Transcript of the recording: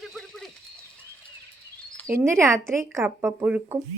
ഇന്ന് രാത്രി കപ്പപ്പുഴുക്കും.